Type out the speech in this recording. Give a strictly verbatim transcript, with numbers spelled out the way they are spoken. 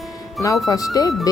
ನಾವು ಫಸ್ಟೇ.